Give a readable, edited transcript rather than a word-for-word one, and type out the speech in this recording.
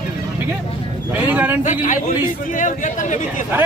ठीक है, मेरी गारंटी के लिए पुलिस।